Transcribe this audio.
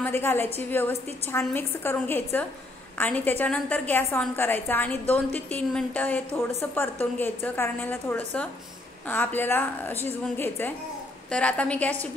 मध्ये घालायची, व्यवस्थित छान मिक्स करून घ्यायचं आणि त्याच्यानंतर गॅस ऑन करायचा आणि 2 ते 3 मिनटं हे थोडंसं परतून घ्यायचं, कारण याला थोडंसं आपल्याला शिजवून घ्यायचं आहे. तर आता मी गॅसची